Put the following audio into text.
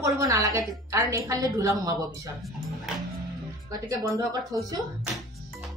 কৰিব নালাগে, কাৰণ এইফালে ধূলা সোমাব পিছত। গতিকে বন্ধ কৰি থৈছোঁ।